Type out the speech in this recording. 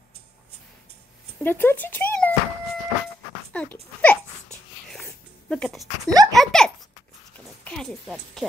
Let's watch the trailer. Okay, first, look at this. Look at this! Just gonna cut this up.